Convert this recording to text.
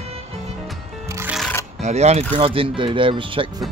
Now the only thing I didn't do there was check for